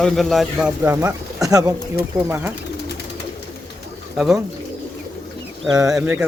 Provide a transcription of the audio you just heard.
Light ba Brahma abong yokpo maha. Abong American.